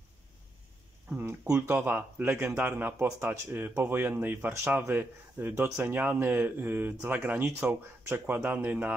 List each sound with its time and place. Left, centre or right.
1.4 s speech: right